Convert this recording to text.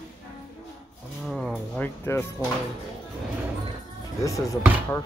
Oh, I like this one. This is a perfect.